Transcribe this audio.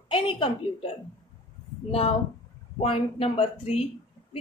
any computer. Now, point number 3.